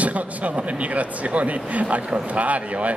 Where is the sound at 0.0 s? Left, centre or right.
Right.